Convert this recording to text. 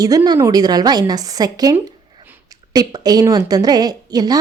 ಇದನ್ನು ನೋಡಿದ್ರಲ್ವ? ಇನ್ನು second tip ಏನು ಅಂತಂದರೆ, ಎಲ್ಲ.